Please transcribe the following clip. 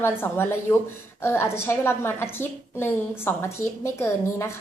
วัน 2 วันแล้วยุบอาจจะใช้เวลาประมาณอาทิตย์หนึ่ง2อาทิตย์ไม่เกินนี้นะคะ